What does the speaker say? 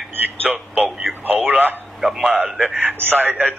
越進步越好啦。咁啊，你。